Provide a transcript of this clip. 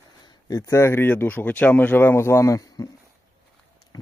І це гріє душу. Хоча ми живемо з вами.